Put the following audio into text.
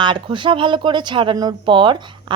আর খোসা ভালো করে ছাড়ানোর পর।